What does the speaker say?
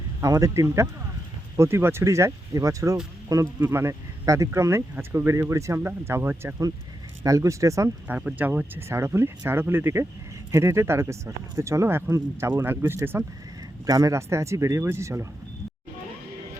আমাদের টিমটা প্রতি বছরই যায়, এবছরও কোনো মানে ব্যতিক্রম নেই। আজকেও বেরিয়ে পড়েছি আমরা। যাবো হচ্ছে এখন নালকুল স্টেশন, তারপর যাবো হচ্ছে শেওড়াফুলি, শেওড়াফুলি থেকে হেঁটে হেঁটে তারকেশ্বর। তো চলো এখন যাবো নালকুল স্টেশন, গ্রামের রাস্তায় আছি, বেরিয়ে পড়েছি, চলো।